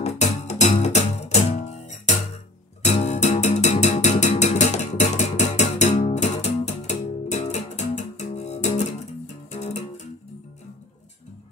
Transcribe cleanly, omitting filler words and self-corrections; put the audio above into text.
(no speech)